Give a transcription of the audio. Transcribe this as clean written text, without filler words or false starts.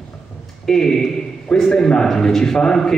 E questa immagine ci fa anche